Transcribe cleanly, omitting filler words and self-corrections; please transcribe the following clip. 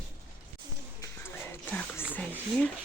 Так, все є.